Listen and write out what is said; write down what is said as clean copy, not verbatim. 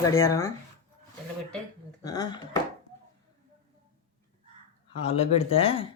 గడియారం ఇలా పెట్టే. హాల్లో పెడితే.